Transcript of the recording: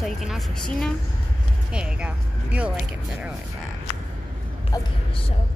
So you can actually see now. There you go. You'll like it better like that. Okay, so.